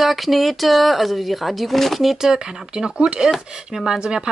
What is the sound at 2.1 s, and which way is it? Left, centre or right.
Speech, centre.